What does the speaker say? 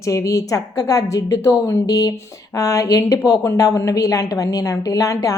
చక్కగా జిడ్డుతో ఉండి ఎండిపోకుండా ఉన్నవి ఇలాంటివన్నీ. ఇలాంటి.